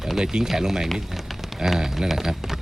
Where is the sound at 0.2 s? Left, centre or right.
Centre.